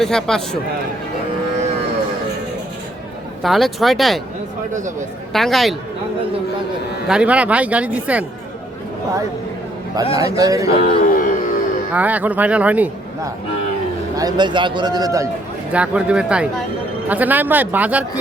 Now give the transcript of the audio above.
500। তাহলে 6টায় টাঙ্গাইল। গাড়ি ভাড়া ভাই, গাড়ি দিচ্ছেন? হ্যাঁ, এখন ফাইনাল হয়নি। না, নাইম ভাই যা করে দেবে তাই। যা করে দেবে তাই। আচ্ছা নাইম ভাই, বাজার কি?